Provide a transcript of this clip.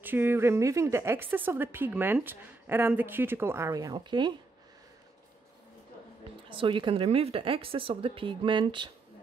To removing the excess of the pigment around the cuticle area, okay? So you can remove the excess of the pigment.